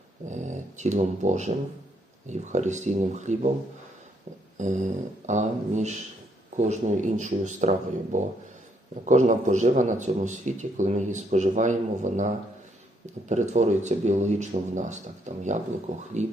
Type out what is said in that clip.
тілом Божим, євхаристійним хлібом, а між кожною іншою стравою. Бо кожна пожива на цьому світі, коли ми її споживаємо, вона перетворюється біологічно в нас. Так, там яблуко, хліб.